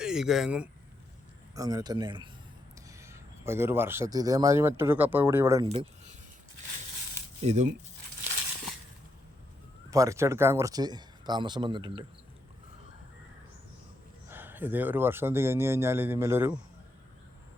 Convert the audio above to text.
ഈ കിഴങ്ങും അങ്ങനെ തന്നെയാണ്. അപ്പോൾ ഇതൊരു വർഷത്തിൽ ഇതേമാതിരി മറ്റൊരു കപ്പ കൂടി ഇവിടെ ഉണ്ട്. ഇതും പറിച്ചെടുക്കാൻ കുറച്ച് താമസം വന്നിട്ടുണ്ട്. ഇത് ഒരു വർഷം തികഞ്ഞു കഴിഞ്ഞാൽ ഇതിന്മേലൊരു